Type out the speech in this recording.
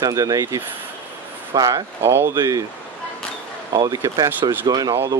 885, all the capacitors going all the